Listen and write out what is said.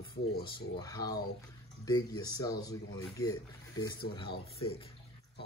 Force or how big your cells are going to get based on how thick.